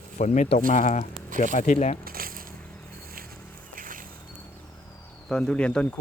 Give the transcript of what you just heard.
ฝนไม่ตกมาเกือบอาทิตย์แล้ว ต้นทุเรียนต้น